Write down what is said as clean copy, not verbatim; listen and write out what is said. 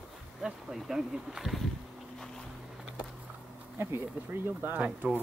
Let's play Don't Hit the Tree. If you hit the tree, you'll die.